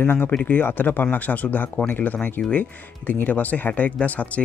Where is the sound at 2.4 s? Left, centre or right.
Centre.